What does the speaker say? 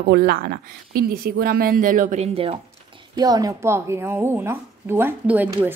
Collana, quindi sicuramente lo prenderò. Io ne ho pochi, ne ho uno, due, due, due.